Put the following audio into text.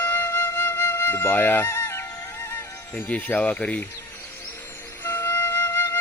बाया त्यांची सेवा करी.